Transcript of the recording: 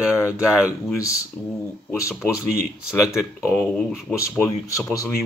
The guy who was supposedly selected or who was supposedly